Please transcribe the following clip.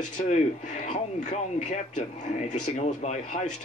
To Hong Kong Captain. Interesting horse by Heist.